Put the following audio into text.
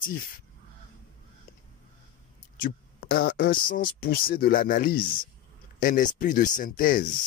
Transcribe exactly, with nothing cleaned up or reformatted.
Tu as un sens poussé de l'analyse, un esprit de synthèse.